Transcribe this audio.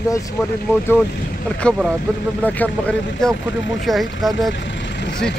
الناس وللمدن الكبرى بالمملكة المغربية وكل مشاهد قناة.